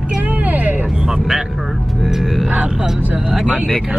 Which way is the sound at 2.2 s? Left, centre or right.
Centre.